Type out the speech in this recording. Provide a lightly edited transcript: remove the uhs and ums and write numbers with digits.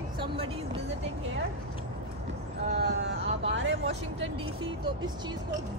Somebody is visiting here, आप आ रहे हैं वॉशिंगटन डीसी, तो इस चीज़ को।